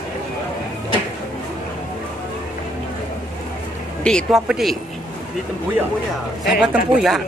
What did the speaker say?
Dik, tu apa, Dik? Ini tempoyak. Sambal tempoyak?